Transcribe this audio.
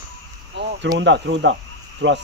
들어온다, 들어온다. 들어왔어.